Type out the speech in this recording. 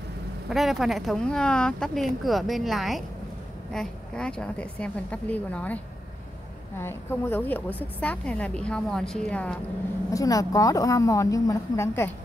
Và đây là phần hệ thống tắp ly cửa bên lái. Đây, các bác chúng ta có thể xem phần tắp ly của nó này. Đấy, không có dấu hiệu của sức sát hay là bị hao mòn chi, là nói chung là có độ hao mòn nhưng mà nó không đáng kể.